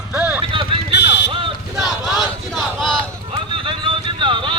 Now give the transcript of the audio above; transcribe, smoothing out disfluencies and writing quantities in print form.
সিং জিন্দাবাদ, জিন্দাবাদ, জিন্দাবাদ। ভারতীয় সৈন্য জিন্দাবাদ।